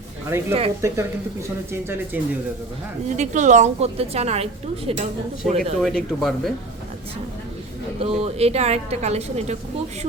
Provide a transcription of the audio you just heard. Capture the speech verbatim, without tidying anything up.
আর এগুলো প্রত্যেকটার কিন্তু পিছনে চেন চাইলে চেঞ্জ হয়ে যাবে, হ্যাঁ। যদি একটু লং করতে চান আরেকটু, সেটাও কিন্তু করে দেওয়া সেক্ষেত্রে ওয়েট একটু বাড়বে। আচ্ছা, তো এটা আরেকটা কালেকশন, এটা খুব।